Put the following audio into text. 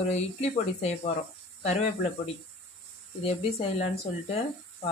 ஒரு இட்லி பொடி செய்ய போகிறோம், கருவேப்பிலை பொடி. இது எப்படி செய்யலான்னு சொல்லிட்டு.